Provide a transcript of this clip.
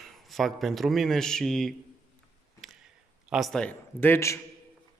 Fac pentru mine și asta e. Deci,